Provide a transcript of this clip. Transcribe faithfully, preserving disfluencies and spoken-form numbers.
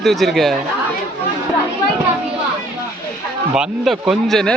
வச்சிருக்க. வந்த கொஞ்ச நேரம்.